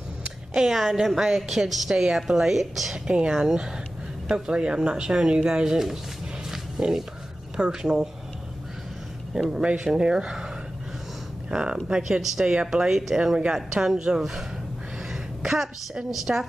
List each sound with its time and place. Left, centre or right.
0.6 s a woman's voice: centre
3.1 s a woman's voice: centre
6.5 s a sound: centre
7.5 s a woman's voice: centre
9.3 s a woman's voice: centre
11.5 s speech: centre
12.9 s a woman's voice: centre
15.4 s a woman's voice: centre